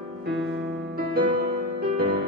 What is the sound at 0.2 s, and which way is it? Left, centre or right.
Music, right.